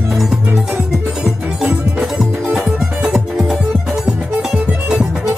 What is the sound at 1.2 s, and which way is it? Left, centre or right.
Music, centre.